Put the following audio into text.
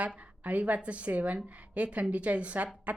अळीवाचं सेवन हे थंडीच्या दिवसात.